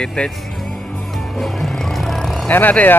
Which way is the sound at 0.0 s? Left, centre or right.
Centre.